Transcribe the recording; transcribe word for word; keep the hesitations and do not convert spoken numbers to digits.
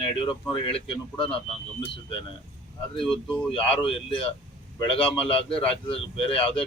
ಯಡಿಯೂರಪ್ಪನವರ ಹೇಳಿಕೆಯನ್ನು ಕೂಡ ನಾನು ನಾನು ಗಮನಿಸಿದ್ದೇನೆ. ಆದರೆ ಇವತ್ತು ಯಾರು ಎಲ್ಲಿ ಬೆಳಗಾಮಲ್ಲಾಗಲಿ, ರಾಜ್ಯದ ಬೇರೆ ಯಾವುದೇ.